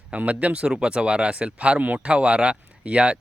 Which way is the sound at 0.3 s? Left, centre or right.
Right.